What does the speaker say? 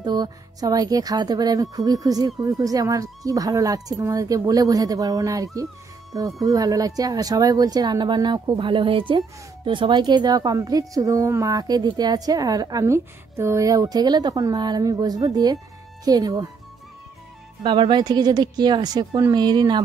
তো সবাইকে খাওয়াতে পেরে আমি খুবই খুশি, খুবই খুশি। আমার কি ভালো লাগছে তোমাদেরকে বলে বোঝাতে পারবো না আর কি। তো খুবই ভালো লাগছে। আর সবাই বলছে রান্নাবান্নাও খুব ভালো হয়েছে। তো সবাইকে দেওয়া কমপ্লিট, শুধু মাকে দিতে আছে আর আমি। তো এরা উঠে গেলে তখন মা আর আমি বসবো, দিয়ে খেয়ে নেব। বাবার বাড়ি থেকে যদি কেউ আসে, কোন মেয়েরই না।